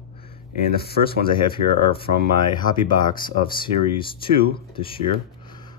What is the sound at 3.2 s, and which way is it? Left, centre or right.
Speech, centre.